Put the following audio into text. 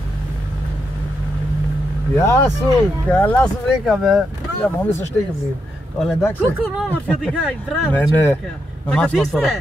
Γεια σου, καλά σου βρήκαμε. Ja, warum ist er stehen geblieben; Αλλά εντάξει. Κούκλα όμορφη, οδηγάει, μπράβο. Ναι, ναι. Θα καθίστε.